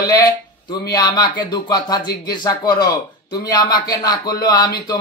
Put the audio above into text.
বলে তুমি আমাকে দু কথা জিজ্ঞাসা করো, তুমি আমাকে না করলেও আমি।